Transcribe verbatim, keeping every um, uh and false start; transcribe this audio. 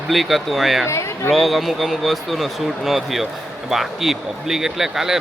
Public હતું અહીંયા. Blog અમુક અમુક વસ્તુનો શૂટ ન થયો, બાકી પબ્લિક એટલે કાલે.